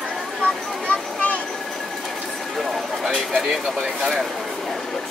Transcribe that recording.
Balik ka dieu ka balik kaler.